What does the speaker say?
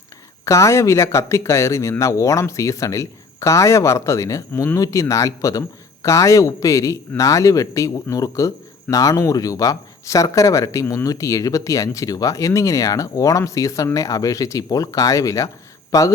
കായവില കത്തിക്കയറി നിന്ന ഓണം സീസണിൽ കായ വറുത്തതിന് 340-ഉം കായ ഉപ്പേരി 4 വെട്ടി നുറുക്ക് 400 രൂപ, ശർക്കര വരട്ടി 375 രൂപ എന്നിങ്ങനെയാണ് ഓണം സീസണിനെ അപേക്ഷിച്ച് ഇപ്പോൾ കായവില.